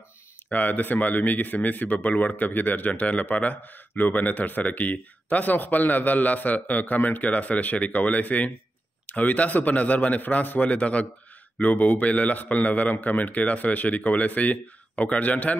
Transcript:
داسې معلومیږي چې میسي به بل ورلډ کپ کې د ارجنټاین لپاره لوبه نه ترسره کوي. تاسو هم خپل نظر لاس کامنټ کې را سره شریکولی شئ او تاسو په نظر باندې فرانس ولې دغه لوبه وبایلله، خپل نظر هم کامنټ کې را سره شریکولی شئ. او که ارجنټاین.